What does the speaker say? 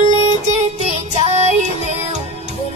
যেতে চাইলেও।